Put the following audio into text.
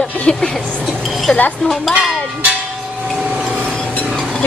Sa last moment.